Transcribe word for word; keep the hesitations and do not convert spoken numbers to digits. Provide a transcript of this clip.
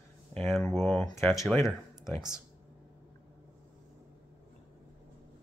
and we'll catch you later. Thanks.